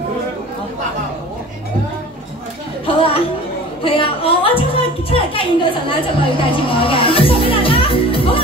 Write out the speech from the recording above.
好啊，係啊，我初初出嚟街演嗰陣咧，就落雨帶住我嘅，送俾大家。好。